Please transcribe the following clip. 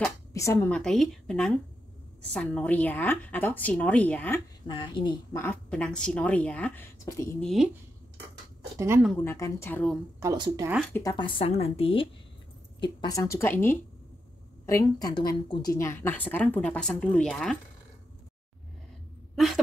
Bisa memakai benang sanori ya, atau sinori ya. Nah, ini maaf, benang sinori ya, seperti ini dengan menggunakan jarum. Kalau sudah, kita pasang nanti, kita pasang juga ini ring gantungan kuncinya. Nah, sekarang Bunda pasang dulu ya. Nah,